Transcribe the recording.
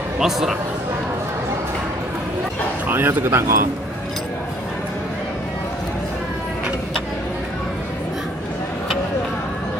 忙死了。尝一下这个蛋糕。